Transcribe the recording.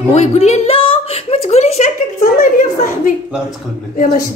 هو يقول لي لا ما تقوليش هكاك، تهلاي ليا صاحبي. لا تقلب لك. يلا.